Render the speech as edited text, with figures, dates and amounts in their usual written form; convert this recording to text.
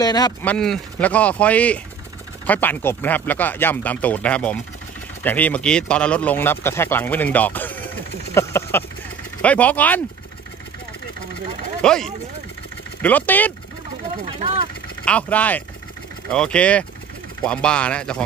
เลยนะครับ มันแล้วก็ค่อยปั่นกบนะครับ แล้วก็ย่ำตามตูดนะครับผม อย่างที่เมื่อกี้ตอนเอารถลงนะครับกระแทกหลังไปหนึ่งดอก เฮ้ยพอก่อน เฮ้ย เดี๋ยวรถติด เอาได้ โอเค ความบ้านะเจ้าของ